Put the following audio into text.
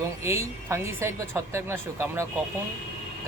এবং এই ফাঙ্গিসাইড বা ছত্রাকনাশক আমরা কখন